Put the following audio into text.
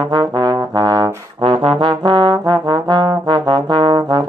(no speech)